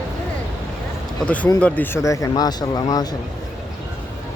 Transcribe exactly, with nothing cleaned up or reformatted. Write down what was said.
কত সুন্দর দৃশ্য দেখেন, মাশাআল্লাহ মাশাআল্লাহ।